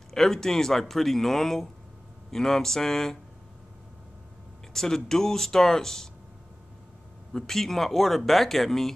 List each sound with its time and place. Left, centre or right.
0.1 s speech: centre
4.7 s speech: centre
7.3 s speech: centre